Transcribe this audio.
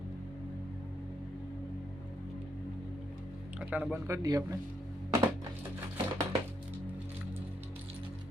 અટાણે બંધ કરી દઈએ આપણે.